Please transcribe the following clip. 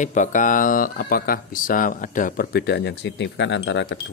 Ini bakal apakah bisa ada perbedaan yang signifikan antara kedua.